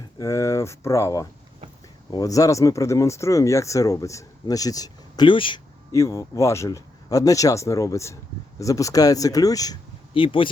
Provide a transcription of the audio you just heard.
Вправа. От зараз ми продемонструємо, як це робиться. Значить, ключ і важель одночасно робиться. Запускається ключ і потім.